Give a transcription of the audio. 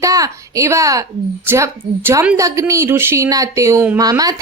એવા જમદગ્નિ ઋષિના તેઓ મામા.